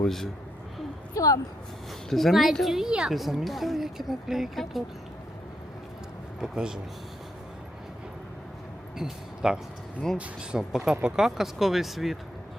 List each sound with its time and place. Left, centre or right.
0.0 s speech: centre
1.1 s a sound: left
2.0 s speech: centre
6.4 s speech: centre
9.0 s speech: centre
10.6 s speech: centre